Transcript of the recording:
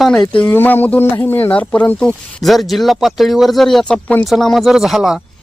आहे ते विमामधून नाही मिळणार, परंतु जर जिल्हा पातळीवर जर याचा पंचनामा जर झाला.